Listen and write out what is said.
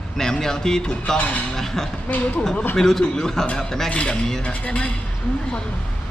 แหนมเนืองที่ถูกต้องนะ ไม่รู้ถูกหรือเปล่า ไม่รู้ถูกหรือเปล่านะครับ แต่แม่กินแบบนี้นะฮะ แต่มัน คน